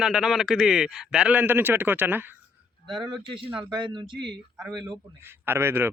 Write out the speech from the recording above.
అంటనా మనకి ఇది ధరలు ఎంత నుంచి పెట్టుకోవచ్చు అన్న? ధరలు వచ్చేసి 45 నుంచి 60 లోపు ఉన్నాయి. 65.